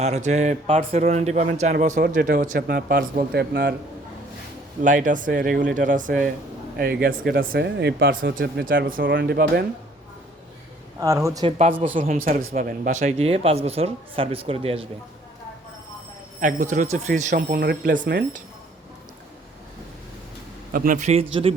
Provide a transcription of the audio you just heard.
আর হচ্ছে পার্টসের ওয়ারেন্টি পাবেন 4 বছর, যেটা হচ্ছে আপনার পার্টস বলতে আপনার লাইট আছে, রেগুলেটর আছে, এই গ্যাসকেট আছে, এই পার্টস হচ্ছে আপনি 4 বছর ওয়ারেন্টি পাবেন। আর হচ্ছে 5 বছর হোম সার্ভিস পাবেন, বাসায় গিয়ে 5 বছর সার্ভিস করে দিয়ে আসবে। 1 বছর হচ্ছে ফ্রিজ সম্পূর্ণ রিপ্লেসমেন্ট। আপনার ফ্রিজ যদি